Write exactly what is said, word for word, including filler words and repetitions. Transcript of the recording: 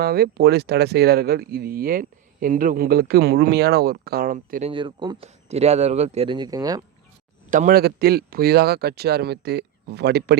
Police தடை செய்கிறார்கள். இது ஏன் என்று உங்களுக்கு முழுமையான ஒரு காரணம் தெரிஞ்சிருக்கும். தெரியாதவர்கள் தெரிஞ்சுக்கங்க. தமிழகத்தில் புதிதாக கட்சி ஆரம்பித்து படிப்படி.